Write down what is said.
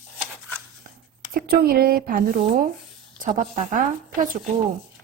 색종이를 반으로 접었다가 펴주고.